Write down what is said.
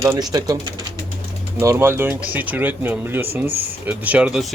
3 takım. Normalde oyun kuşu hiç üretmiyorum biliyorsunuz. Dışarıda.